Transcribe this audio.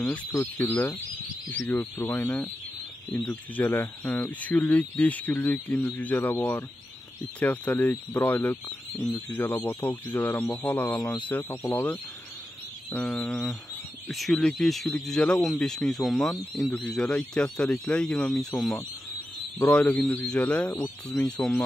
4 kunlar shu ko'rib turgan yana induk jo'jalar. 3 kunlik, 5 kunlik induk jo'jalar bor. 2 haftalik, 1 oylik induk jo'jalar bor. Tovuq jo'jalar ham bor. Xohlaganlarcha topiladi. 3 kunlik, 5 kunlik jo'jalar 15 ming so'mdan, induk jo'jalar 2 haftaliklar 20 ming so'mdan. 1 oylik induk jo'jalar 30 ming so'mdan.